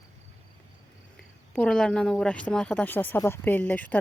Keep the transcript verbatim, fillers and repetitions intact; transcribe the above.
Buralarla uğraştım arkadaşlar sabah belli. Şu